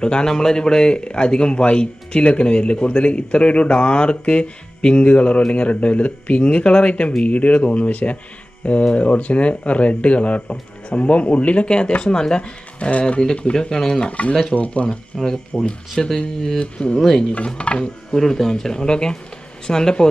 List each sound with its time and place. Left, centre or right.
0.0 s speech: centre
13.2 s speech: left
14.0 s speech: left
15.1 s speech: centre
16.5 s speech: left
18.1 s speech: centre